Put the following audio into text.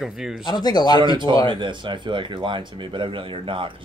Confused. I don't think a lot of people are. Jonah told me this, and I feel like you're lying to me, but evidently you're not.